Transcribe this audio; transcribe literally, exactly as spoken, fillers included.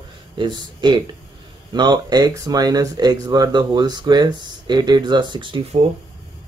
is eight. Now x minus x bar the whole square, eight eights are sixty-four.